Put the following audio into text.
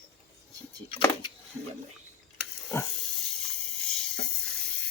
ฉีกๆ เยี่ยมเลย